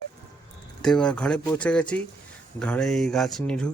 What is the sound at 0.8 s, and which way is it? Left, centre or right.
Speech, centre.